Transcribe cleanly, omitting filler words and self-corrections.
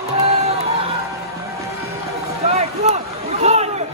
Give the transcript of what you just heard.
All right, come on, recover.